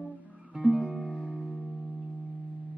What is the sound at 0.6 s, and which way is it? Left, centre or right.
Music, right.